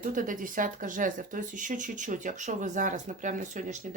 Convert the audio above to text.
Тут іде десятка жезлів, тобто ще чуть-чуть, якщо ви зараз, напрямо на сьогоднішній